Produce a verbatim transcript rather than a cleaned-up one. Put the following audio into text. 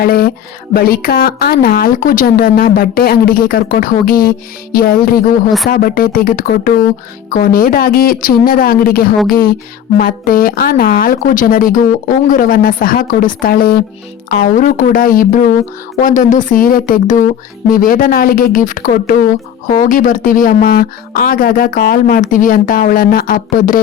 ಬಳಿಕ ಆ ನಾಲ್ಕು ಜನರನ್ನ ಬಟ್ಟೆ ಅಂಗಡಿಗೆ ಕರ್ಕೊಂಡು ಹೋಗಿ ಎಲ್ರಿಗೂ ಹೊಸ ಬಟ್ಟೆ ತೆಗೆದುಕೊಟ್ಟು, ಕೊನೆಯದಾಗಿ ಚಿನ್ನದ ಅಂಗಡಿಗೆ ಹೋಗಿ ಮತ್ತೆ ಆ ನಾಲ್ಕು ಜನರಿಗೂ ಉಂಗುರವನ್ನ ಸಹ ಕೊಡಿಸ್ತಾಳೆ. ಅವರು ಕೂಡ ಇಬ್ರು ಒಂದೊಂದು ಸೀರೆ ತೆಗೆದು ನಿವೇದನಾಳಿಗೆ ಗಿಫ್ಟ್ ಕೊಟ್ಟು, ಹೋಗಿ ಬರ್ತೀವಿ ಅಮ್ಮ, ಆಗಾಗ ಕಾಲ್ ಮಾಡ್ತೀವಿ ಅಂತ ಅವಳನ್ನ ಅಪ್ಪಿದ್ರೆ.